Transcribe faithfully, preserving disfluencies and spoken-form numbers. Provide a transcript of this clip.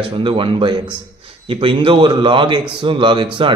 வந்து one by X. இப்போ இங்கே ஒரு லாக் எக்ஸும் லாக் எக்ஸும்.